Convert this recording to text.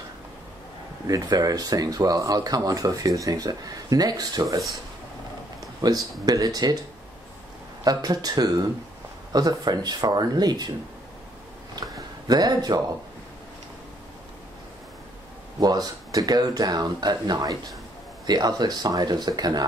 Did various things. Well, I'll come on to a few things. Next to us was billeted a platoon of the French Foreign Legion. Their job was to go down at night the other side of the canal.